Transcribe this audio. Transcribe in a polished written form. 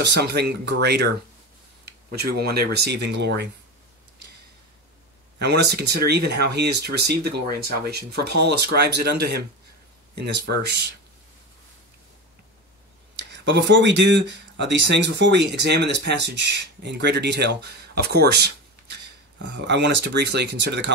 Of something greater, which we will one day receive in glory. I want us to consider even how he is to receive the glory and salvation, for Paul ascribes it unto him in this verse. But before we do these things, before we examine this passage in greater detail, of course, I want us to briefly consider the